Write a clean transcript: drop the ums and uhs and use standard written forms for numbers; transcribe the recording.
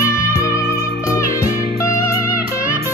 (no speech)